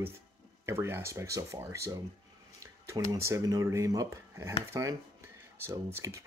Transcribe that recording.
With every aspect so far. So 21-7 Notre Dame up at halftime. So let's keep the